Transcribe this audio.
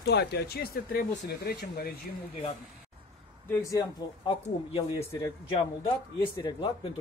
Toate acestea trebuie să le trecem la regimul de iarnă. De exemplu, acum el este geamul dat, este reglat pentru